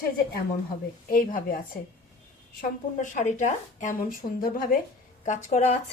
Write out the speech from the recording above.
যে এমন হবে, এইভাবে আছে সম্পূর্ণ শাড়িটা, এমন সুন্দরভাবে কাজ করা আছে।